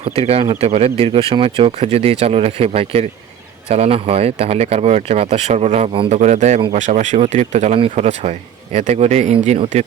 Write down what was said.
ক্ষতির কারণ হতে পারে। দীর্ঘ সময় চোখ যদি চালু রেখে বাইকের চালানো হয় তাহলে কার্বোরেটরের বাতাস সরবরাহ বন্ধ করে দেয় এবং পাশাপাশি অতিরিক্ত জ্বালানি খরচ হয়। এতে করে ইঞ্জিন অতিরিক্ত।